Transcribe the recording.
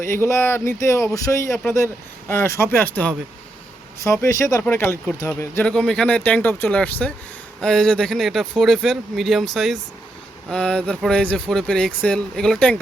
এগুলা নিতে অবশ্যই আপনাদের শপে আসতে হবে, শপে এসে তারপরে কালেক্ট করতে হবে। যেরকম এখানে ট্যাঙ্ক টপ চলে আসছে, এই যে দেখেন এটা 4F এর মিডিয়াম সাইজ, তারপরে এই যে 4F এর XL, এগুলো ট্যাঙ্ক।